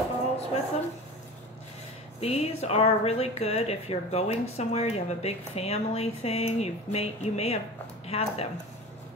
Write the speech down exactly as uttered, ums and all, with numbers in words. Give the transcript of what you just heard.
Balls with them. These are really good if you're going somewhere, you have a big family thing, you may, you may have had them.